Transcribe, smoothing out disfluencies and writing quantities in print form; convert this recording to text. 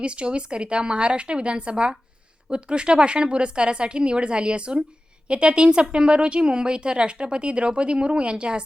23-24 करिता महाराष्ट्र विधानसभा उत्कृष्ट भाषण पुरस्कारासाठी निवड झाली असून येत्या 3 सप्टेंबर रोजी मुंबई इथं राष्ट्रपती द्रौपदी मुर्मू यांच्या हस्ते.